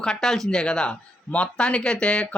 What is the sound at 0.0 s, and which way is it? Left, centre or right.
Speech, centre.